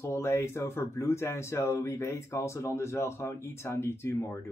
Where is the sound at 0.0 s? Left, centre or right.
Left.